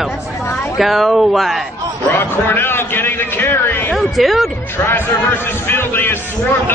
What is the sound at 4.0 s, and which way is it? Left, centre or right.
Speech, centre.